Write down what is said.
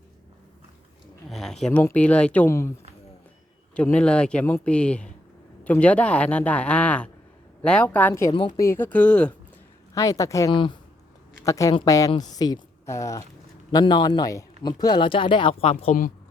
เขียนวงปีเลยจุ่ม จุ่มนี่เลย เขียนวงปี จุ่มเยอะได้อันนั้นได้ แล้วการเขียนวงปีก็คือ ให้ตะแคงแปรงสี นอนๆหน่อย มันเพื่อเราจะได้เอาความคม